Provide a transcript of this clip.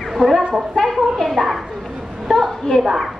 これは国際貢献だと言えば。